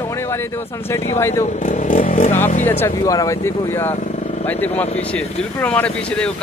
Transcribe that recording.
होने वाली है देखो सनसेट की भाई, देखो काफी अच्छा व्यू आ रहा है भाई। देखो यार भाई, देखो हमारे पीछे, बिल्कुल हमारे पीछे देखो।